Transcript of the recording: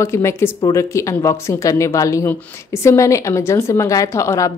कि मैं किस प्रोडक्ट की अनबॉक्सिंग करने वाली हूँ। इसे मैंने अमेजन से मंगाया था और आप